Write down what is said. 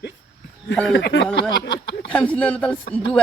ভালো ভালো। আমি চিন্তা করলাম তাহলে।